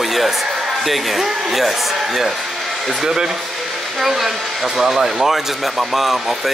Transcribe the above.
Yes. Dig in. Yes, yes. It's good, baby? Real good. That's what I like. Lauren just met my mom on